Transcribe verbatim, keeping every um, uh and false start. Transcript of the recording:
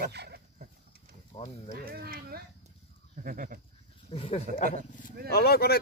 Con lấy rồi. Ờ, con này.